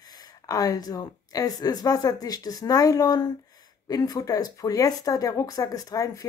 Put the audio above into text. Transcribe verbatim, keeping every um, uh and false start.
Also, es ist wasserdichtes Nylon, Innenfutter ist Polyester, der Rucksack ist dreiundvierzig.